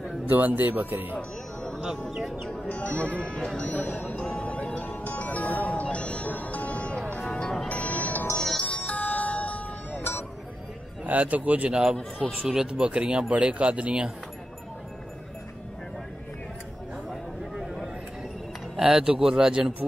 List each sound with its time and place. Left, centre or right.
0.3 s speech: right
1.1 s music: left
2.6 s speech: left
4.3 s music: left
4.7 s music: left
6.2 s music: left
8.4 s music: centre
8.6 s music: left
9.9 s music: left
11.1 s speech: right
11.7 s speech: centre
17.1 s a sound: centre
18.8 s speech: centre